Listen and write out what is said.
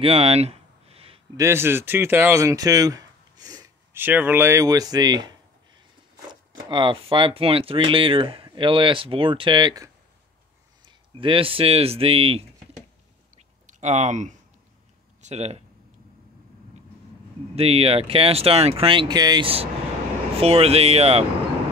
Gun. This is 2002 Chevrolet with the 5.3 liter LS Vortec. This is the cast iron crankcase for the